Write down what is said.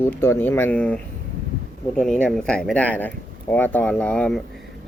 บูทตัวนี้เนี่ยมันใส่ไม่ได้นะ เพราะว่าตอนล้อ